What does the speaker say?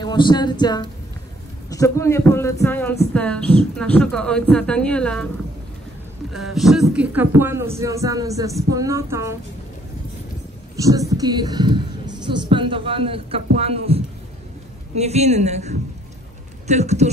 Miłosierdzia, szczególnie polecając też naszego ojca Daniela, wszystkich kapłanów związanych ze wspólnotą, wszystkich suspendowanych kapłanów niewinnych, tych, którzy